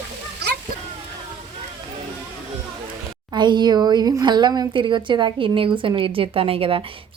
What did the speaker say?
అయ్యో, ఇవి మళ్ళీ మేము తిరిగి వచ్చేదాకా ఇన్నే కూర్చొని వెయిట్ చేస్తానే కదా.